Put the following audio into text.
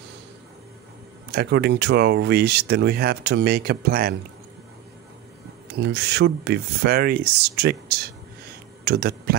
According to our wish, then we have to make a plan. We should be very strict to that plan.